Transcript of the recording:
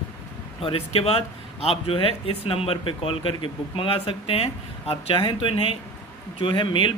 और इसके बाद आप जो है इस नंबर पे कॉल करके बुक मंगा सकते हैं। आप चाहें तो इन्हें जो है मेल।